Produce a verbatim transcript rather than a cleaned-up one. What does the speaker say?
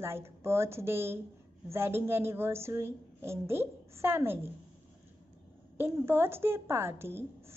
Like birthday, wedding anniversary in the family. In birthday party,